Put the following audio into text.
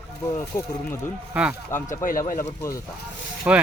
कोकरूडमधून. आमच्या पहिल्या बैलावर पोहत होता. होय.